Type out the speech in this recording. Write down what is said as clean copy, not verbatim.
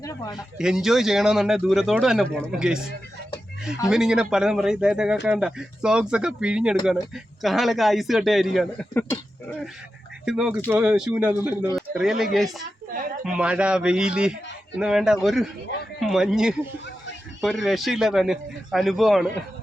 Enjoy ചെയ്യണമെന്നുണ്ടെങ്കിൽ ദൂരത്തോട് തന്നെ പോകണം ഗേസ്. ഇവനിങ്ങനെ പലതും പറയും. ഇദ്ദേഹത്തെ കണ്ട സോക്സ് ഒക്കെ പിഴിഞ്ഞെടുക്കുകയാണ്, കാലൊക്കെ ഐസ് കട്ടയായിരിക്കുകയാണ്. ഇത് നോക്ക്, ഷൂവിനകത്ത് വരുന്നത്. റിയലി ഗേസ്, മഴ വെയില് എന്ന് വേണ്ട, ഒരു മഞ്ഞ്, ഒരു രക്ഷയില്ലാത്ത അനുഭവമാണ്.